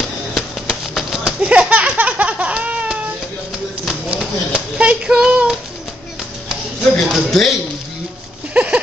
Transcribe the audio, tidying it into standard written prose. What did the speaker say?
Hey, cool. Look at the baby.